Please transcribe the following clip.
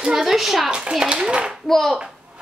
Another Shopkin. Well,